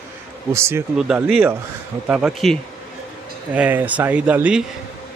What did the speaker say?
O círculo dali, ó, eu tava aqui. Saí dali.